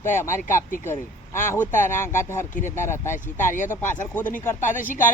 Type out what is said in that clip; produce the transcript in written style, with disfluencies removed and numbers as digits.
તો અમારી કાપતી કરી. આ હું તારા અંગાત હરખી રીતના રહેતા છે, તારી તો પાછળ ખોદ નહીં કરતા નથી.